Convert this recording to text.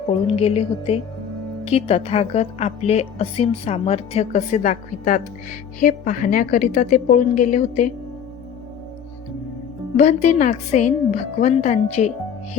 पळून गेले होते की तथागत आपले असीम सामर्थ्य कसे दाखवितात हे पाहण्याकरिता ते पळून गेले होते? भंते नागसेन भगवंतांचे हे